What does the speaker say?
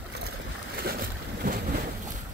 (no speech)